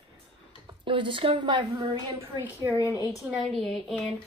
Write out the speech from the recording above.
It was discovered by Marie and Pierre Curie in 1898, and